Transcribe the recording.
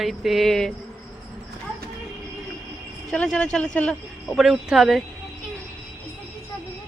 বাড়িতে। চলো চলো চলো চলো, ওপরে উঠতে হবে।